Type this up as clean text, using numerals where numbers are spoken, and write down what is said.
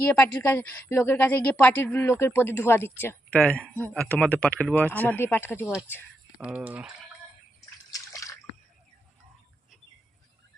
গিয়ে পার্টির কাছে, লোকের কাছে গিয়ে পার্টির লোকের প্রতি ধোয়া দিচ্ছে। তাই? হুম। আর তোমাদের পাটকাঠি পাওয়া যাচ্ছে? আমার দিয়ে পাটকাঠি পাচ্ছে। ও।